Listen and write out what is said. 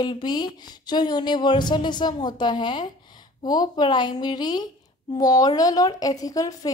Be जो universalism होता है वो प्राइमरी मॉरल और एथिकल।